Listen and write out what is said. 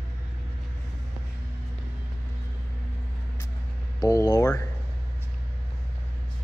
Bowl lower.